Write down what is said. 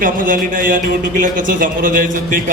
कामं झाली नाही, या निवडणुकीला कसं सामोरं जायचं ते.